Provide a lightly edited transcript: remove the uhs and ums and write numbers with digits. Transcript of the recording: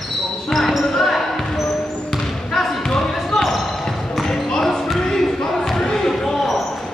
Cassie, go, let's go. Call the screen, call the screen.